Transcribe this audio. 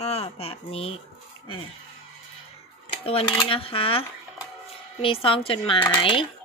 ก็แบบนี้ ตัวนี้นะคะ มีซองจดหมาย